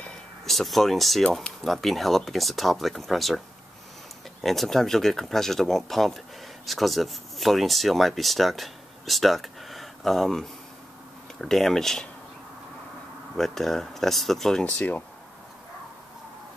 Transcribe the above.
It's the floating seal not being held up against the top of the compressor. And sometimes you'll get compressors that won't pump. It's because the floating seal might be stuck or damaged. But that's the floating seal.